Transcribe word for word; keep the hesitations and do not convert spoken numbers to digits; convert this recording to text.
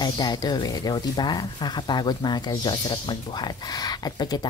Dato eh. O, diba? Kakapagod mga ka-Jo, sarap magbuhat. At pagkatapos